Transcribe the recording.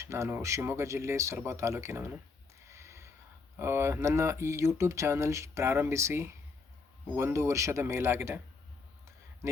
ನಾನು ಶಿವಮೊಗ್ಗ ಜಿಲ್ಲೆ ಸೊರಬ ತಾಲೂಕಿನವನು. ನನ್ನ ಈ ಯೂಟ್ಯೂಬ್ ಚಾನಲ್ ಪ್ರಾರಂಭಿಸಿ ಒಂದು ವರ್ಷದ ಮೇಲಾಗಿದೆ.